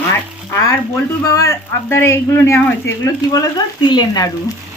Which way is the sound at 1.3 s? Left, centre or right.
Left.